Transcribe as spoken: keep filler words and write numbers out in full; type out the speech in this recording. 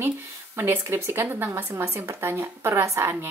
Mendeskripsikan tentang masing-masing pertanyaan perasaannya.